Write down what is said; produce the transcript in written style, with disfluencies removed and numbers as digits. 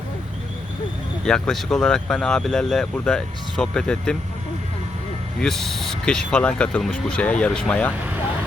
Yaklaşık olarak ben abilerle burada sohbet ettim. 100 kişi falan katılmış bu şeye, yarışmaya.